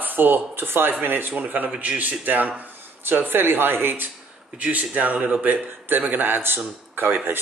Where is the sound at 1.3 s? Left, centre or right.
Right.